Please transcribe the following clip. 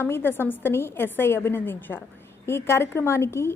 హమీద సంస్థని ఎస్ఐ అభినందించారు. ఈ కార్యక్రమానికి